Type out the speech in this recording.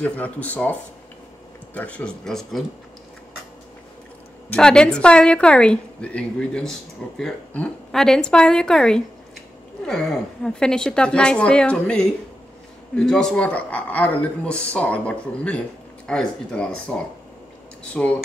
If not too soft, texture is just good. So I didn't spoil your curry. The ingredients, okay. Mm? I didn't spoil your curry. Yeah. I finished it up nice for you. To me, you just want to add a little more salt, but for me, I just eat a lot of salt. So.